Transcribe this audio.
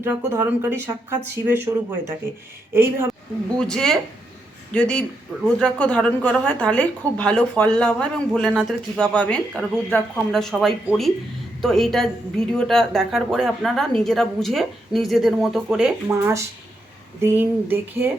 রুদ্রাক্ষ ধারণকারী সাক্ষাৎ শিবের স্বরূপ হয়ে থাকে। এইভাবে বুঝে যদি রুদ্রাক্ষ ধারণ করা হয় তাহলে খুব ভালো ফল লাভ হয় এবং ভোলেনাথের কৃপা পাবেন। কারণ রুদ্রাক্ষ আমরা সবাই পড়ি। তো এইটা ভিডিওটা দেখার পরে আপনারা নিজেরা বুঝে নিজেদের মতো করে মাস দিন দেখে।